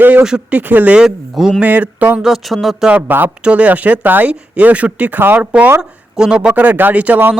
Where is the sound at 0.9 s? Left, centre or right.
Centre.